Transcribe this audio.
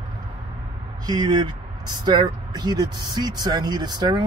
Heated seats and heated steering.